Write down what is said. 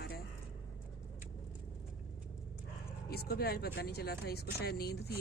रहा है। इसको भी आज पता नहीं चला था, इसको शायद नींद थी।